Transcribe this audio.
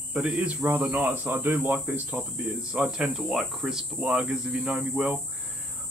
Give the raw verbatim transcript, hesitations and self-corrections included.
But it is rather nice. I do like these type of beers. I tend to like crisp lagers, if you know me well.